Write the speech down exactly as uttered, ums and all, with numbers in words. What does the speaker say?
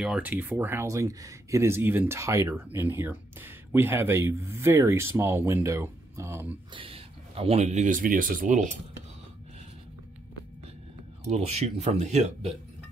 R T four housing, it is even tighter in here. We have a very small window. Um, I wanted to do this video, so it's a little, a little shooting from the hip, but